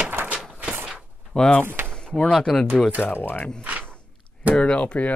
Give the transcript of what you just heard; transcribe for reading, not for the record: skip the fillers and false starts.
Well, we're not going to do it that way. Here at LPS,